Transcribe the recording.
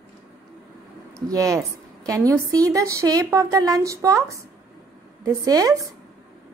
Yes. Can you see the shape of the lunch box? This is